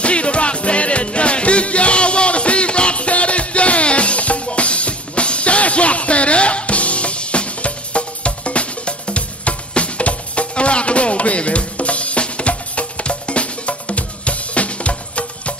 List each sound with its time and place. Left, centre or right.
0.0 s music: left